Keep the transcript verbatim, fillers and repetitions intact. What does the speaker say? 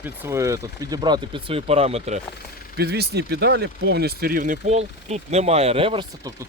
Під свої, тут, підібрати під свої параметри. Підвісні педалі, повністю рівний пол. Тут немає реверсу, тобто.